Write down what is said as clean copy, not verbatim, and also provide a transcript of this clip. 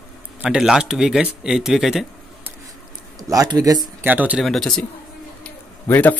అంటే last week guys, 8th week అయితే last week guys cat voucher event వచ్చేసి వీడైతే.